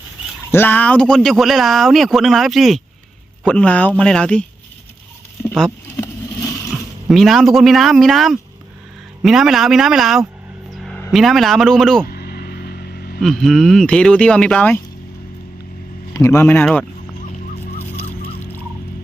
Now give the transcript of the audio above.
ลาวทุกคนเจอขวดเลยลาวเนี่ยขวดหนึ่งลาว FC ขวดหนึ่งลาวมาเลยลาวที่ ปั๊บ มีน้ำทุกคนมีน้ำมีน้ำ มีน้ำไหมลาวมีน้ำไหมลาว มีน้ำไหมลาวมาดูมาดู อือหือเทดูที่ว่ามีปลาไหม เห็นว่าไม่น่ารอด